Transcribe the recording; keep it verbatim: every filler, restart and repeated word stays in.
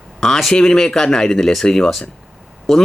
ആശയവിനിമയക്കാരനായിരുന്നില്ലേ Sreenivasan?